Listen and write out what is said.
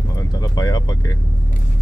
Aventarla para allá para que.